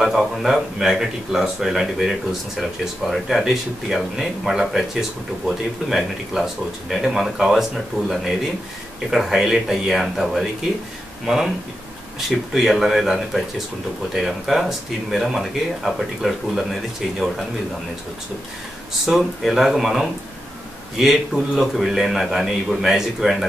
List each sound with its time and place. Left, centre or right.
0.0 s speech: centre
5.9 s speech: centre
19.0 s speech: centre